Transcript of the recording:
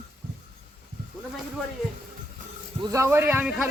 तुला सांगितलं वर ये. तुझा वर आम्ही खाली.